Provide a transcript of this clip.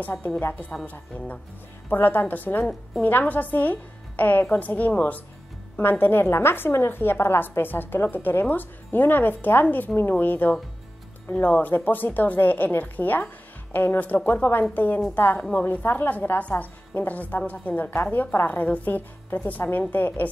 Esa actividad que estamos haciendo. Por lo tanto, si lo miramos así, conseguimos mantener la máxima energía para las pesas, que es lo que queremos, y una vez que han disminuido los depósitos de energía, nuestro cuerpo va a intentar movilizar las grasas mientras estamos haciendo el cardio para reducir precisamente.